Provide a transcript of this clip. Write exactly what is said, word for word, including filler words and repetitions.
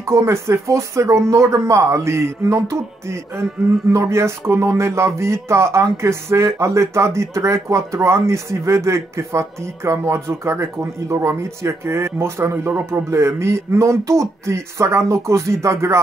Come se fossero normali. Non tutti eh, non riescono nella vita, anche se all'età di tre quattro anni si vede che faticano a giocare con i loro amici e che mostrano i loro problemi. Non tutti saranno così da grandi.